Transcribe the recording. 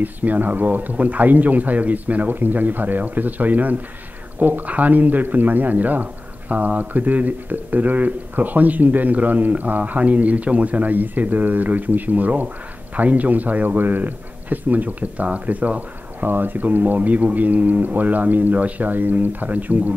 있으면 하고 또 혹은 다인종 사역이 있으면 하고 굉장히 바래요. 그래서 저희는 꼭 한인들뿐만이 아니라 그들을 그 헌신된 그런 한인 1.5세나 2세들을 중심으로 다인종 사역을 했으면 좋겠다. 그래서 지금 뭐 미국인, 월남인, 러시아인, 다른 중국.